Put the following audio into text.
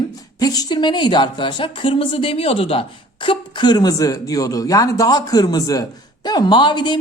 Pekiştirme neydi arkadaşlar? Kırmızı demiyordu da kıpkırmızı diyordu. Yani daha kırmızı. Değil mi? Mavi.